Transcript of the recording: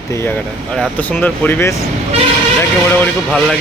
এই জায়গাটা। আর এত সুন্দর পরিবেশ, যাকে মোটামুটি খুব ভালো লাগে।